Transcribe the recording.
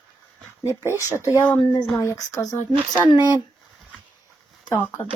Не пише, то я вам не знаю, як сказати. Ну, це не. Так, а де?